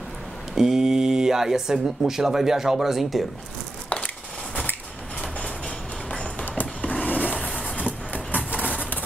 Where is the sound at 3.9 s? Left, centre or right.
Left.